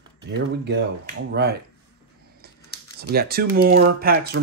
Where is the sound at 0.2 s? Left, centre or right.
Right.